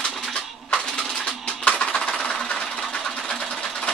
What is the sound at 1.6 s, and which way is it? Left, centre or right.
Music, left.